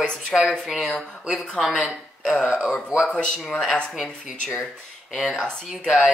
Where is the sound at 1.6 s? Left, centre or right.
Centre.